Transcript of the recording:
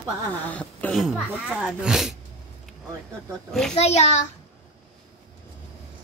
Pa ha. Huwag sa ano. Oh, ito. Kaya.